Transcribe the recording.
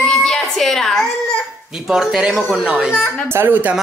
Vi piacerà. Vi porteremo con noi. Saluta.